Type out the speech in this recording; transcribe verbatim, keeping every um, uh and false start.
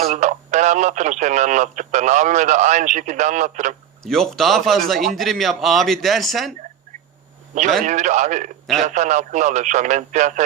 Ben anlatırım senin anlattıklarını. Abime de aynı şekilde anlatırım. Yok, daha fazla indirim yap abi dersen Ben- Yok, indir abi, piyasanın altında alıyor şu an. Ben piyasaya